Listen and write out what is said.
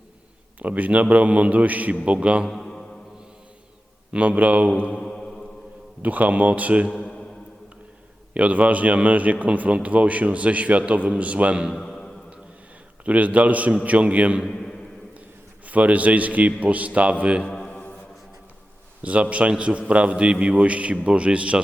Abyś nabrał mądrości Boga, nabrał ducha mocy i odważnie, a mężnie konfrontował się ze światowym złem, który jest dalszym ciągiem faryzejskiej postawy zaprzańców prawdy i miłości Bożej z czasów.